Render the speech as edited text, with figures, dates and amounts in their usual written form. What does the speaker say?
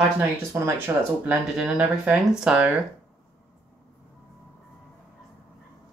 I don't know, you just want to make sure that's all blended in and everything, so.